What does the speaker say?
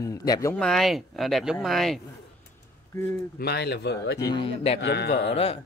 Đẹp giống Mai, đẹp giống Mai. Mai là vợ á chị. Ừ, đẹp giống vợ đó.